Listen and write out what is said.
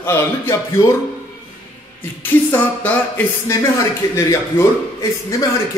Ağırlık yapıyor. 2 saat daha esneme hareketleri yapıyor. Esneme hareketleri.